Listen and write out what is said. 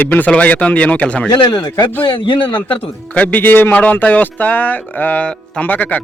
ಕಬ್ಬಿನ ಸಲುವಾಗಿ ತಂದು ಏನೋ ಕೆಲಸ ಮಾಡಿ. ಇಲ್ಲ ಇಲ್ಲ ಇಲ್ಲ, ಕಬ್ಬು ಇನ್ನು ನಂತರ ತಗೋರಿ. ಕಬ್ಬಿಗೆ ಮಾಡುವಂತ ವ್ಯವಸ್ಥೆ ತಂಬಾಕಕ್ಕೆ.